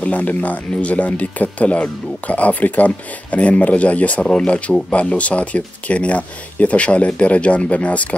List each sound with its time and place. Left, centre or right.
0.0 s speech: left
4.2 s speech: left
4.5 s speech: left